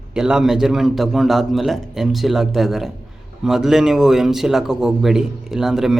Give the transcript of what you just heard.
ಎಲ್ಲ ಮೆಜರ್ಮೆಂಟ್ ತಗೊಂಡಾದಮೇಲೆ ಎಮ್ಸಿಲ್ ಹಾಕ್ತಾಯಿದ್ದಾರೆ. ಮೊದಲೇ ನೀವು ಎಮ್ಸಿಲ್ ಹಾಕೋಕೆ ಹೋಗಬೇಡಿ, ಇಲ್ಲಾಂದರೆ.